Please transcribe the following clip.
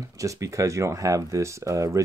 just because you don't have this